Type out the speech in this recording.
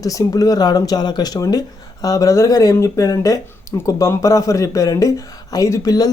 సింపుల్గా రావడం చాలా కష్టం అండి. ఆ బ్రదర్ గారు ఏం చెప్పారంటే ఇంకో బంపర్ ఆఫర్ చెప్పారండి. 5 పిల్లలు.